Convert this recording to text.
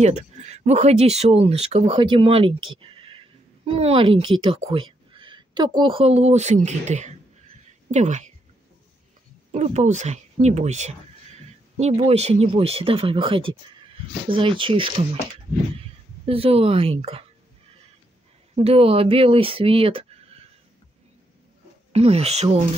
Выходи, солнышко, выходи, маленький. Маленький такой. Такой холосенький ты. Давай. Выползай, не бойся. Не бойся, не бойся. Давай, выходи. Зайчишка мой. Зайенька. Да, белый свет. Моя солнышко.